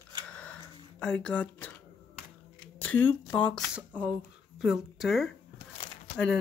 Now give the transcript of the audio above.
I got 2 boxes of filter and then.